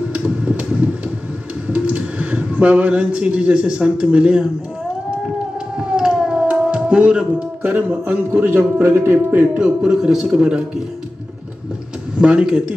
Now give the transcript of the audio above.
बाबा नंद सिंह जी जैसे संत मिले हमें। पूरब कर्म अंकुर जब प्रगटे भेट्यो पुरख रसक बैरागी। बाणी कहती।